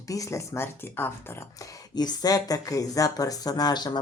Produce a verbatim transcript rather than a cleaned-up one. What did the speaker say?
Після смерті автора. І все-таки за персонажами.